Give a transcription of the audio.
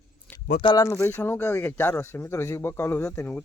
બકાલાનું પૈસા શું કહેવાય કે ચારો છે મિત્રો, જે બકાલું જતે ને.